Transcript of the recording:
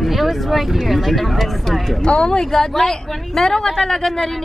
It was right here, like on this side. Oh my God, meron ka talaga narinig.